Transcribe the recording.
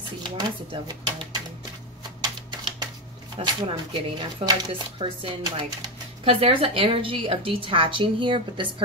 See, why is the Devil card here? That's what I'm getting. I feel like this person, like, because there's an energy of detaching here, but this